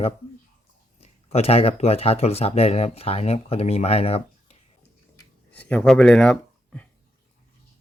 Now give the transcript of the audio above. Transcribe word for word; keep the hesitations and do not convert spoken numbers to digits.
ครับ ก็ใช้กับตัวชาร์จโทรศัพท์ได้นะครับ สายนี้ก็จะมีมาให้นะครับ เสียบเข้าไปเลยนะครับ